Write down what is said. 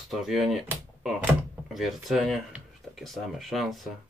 Stawienie, o, wiercenie, takie same szanse.